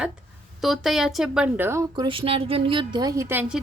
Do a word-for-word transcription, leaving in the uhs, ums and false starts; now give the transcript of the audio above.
तोतयाचे बंड, कृष्णार्जुन युद्ध ही त्यांची.